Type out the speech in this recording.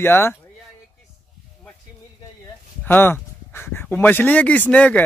या भैया एक मच्छी मिल गई है। हाँ, वो मछली है कि स्नेक है?